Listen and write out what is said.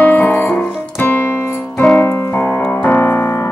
(no speech)